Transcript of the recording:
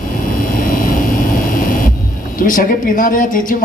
तुम्ही सगळे पिणारे आहात याची.